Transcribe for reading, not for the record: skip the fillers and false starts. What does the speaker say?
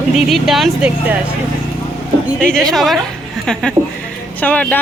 দিদির ডান্স দেখতে আসি। এই যে সবার সবার।